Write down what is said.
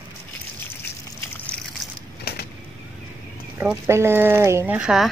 รดไปเลยนะคะ